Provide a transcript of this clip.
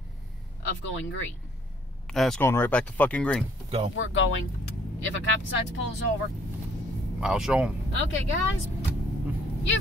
Of going green. And it's going right back to fucking green. Go. We're going. If a cop decides to pull us over. I'll show him. Okay, guys.